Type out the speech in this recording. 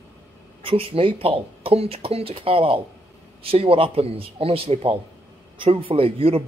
Trust me, pal. Come to Carlisle. See what happens. Honestly, pal. Truthfully, you're a